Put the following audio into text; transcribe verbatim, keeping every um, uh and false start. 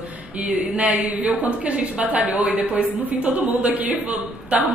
E, né, e ver o quanto que a gente batalhou, e depois, no fim, todo mundo aqui tava.